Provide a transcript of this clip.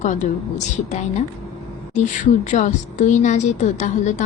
কদর বুঝি, তাই না? যদি সূর্য অস্তই না যেত তাহলে তো।